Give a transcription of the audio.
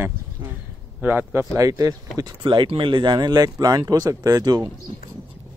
रात का फ्लाइट है, कुछ फ्लाइट में ले जाने लायक प्लांट हो सकता है जो।